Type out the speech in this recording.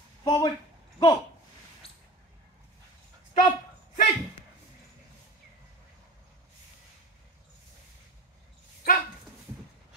Forward, go. Stop, sit. Come.